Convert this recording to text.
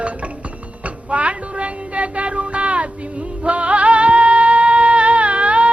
Panduranga Karuna Sindhu.